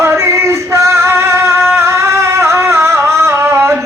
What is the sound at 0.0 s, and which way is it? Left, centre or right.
Music, right.